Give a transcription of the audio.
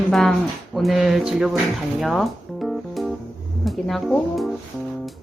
방 오늘 진료 보는 달력 확인하고.